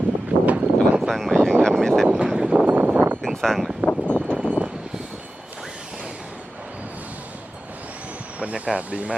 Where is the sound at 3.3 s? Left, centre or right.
Centre.